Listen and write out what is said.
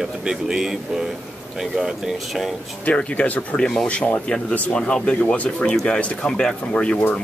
Got the big lead, but thank God things changed. Derek, you guys were pretty emotional at the end of this one. How big was it for you guys to come back from where you were and